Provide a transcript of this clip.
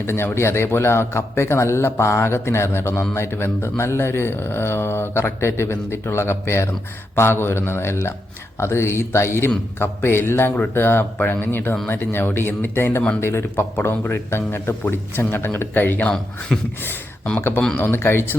ഞവടി. അതേപോലെ ആ കപ്പയൊക്കെ നല്ല പാകത്തിനായിരുന്നു കേട്ടോ. നന്നായിട്ട് വെന്ത് നല്ലൊരു കറക്റ്റായിട്ട് വെന്തിട്ടുള്ള കപ്പയായിരുന്നു പാകം വരുന്നത് എല്ലാം. അത് ഈ തൈരും കപ്പയും എല്ലാം കൂടെ ഇട്ട് ആ പഴങ്കഞ്ഞിട്ട് നന്നായിട്ട് ഞവടി. എന്നിട്ട് അതിന്റെ മണ്ടയിലൊരു പപ്പടവും കൂടെ ഇട്ട് അങ്ങോട്ട് പൊടിച്ചങ്ങോട്ട് അങ്ങോട്ട് കഴിക്കണം. നമുക്കപ്പം ഒന്ന് കഴിച്ച്.